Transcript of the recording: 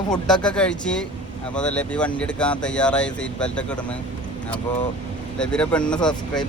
ഫുഡൊക്കെ കഴിച്ച് അപ്പോൾ അത് ലബി വണ്ടി എടുക്കാൻ തയ്യാറായി, സീറ്റ് ബെൽറ്റൊക്കെ ഇടുന്നു. അപ്പോൾ ലബിയുടെ പെണ്ണ് സബ്സ്ക്രൈബ്.